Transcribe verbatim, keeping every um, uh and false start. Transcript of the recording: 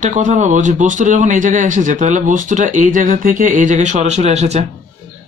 একটা কথা ভাবো যে বস্তুটা যখন এই জায়গায় এসেছে, তাহলে বস্তুটা এই জায়গা থেকে এই জায়গায় সরাসরি এসেছে।